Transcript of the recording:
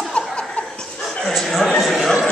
That's not.